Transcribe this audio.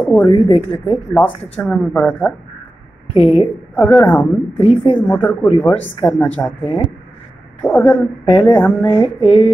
Overview देख लेते हैं। लास्ट लेक्चर में हमने पढ़ा था कि अगर हम three phase motor को रिवर्स करना चाहते हैं तो अगर पहले हमने ए